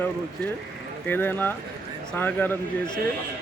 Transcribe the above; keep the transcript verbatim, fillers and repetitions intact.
వచ్చి ఏదైనా సహకారం చేసి.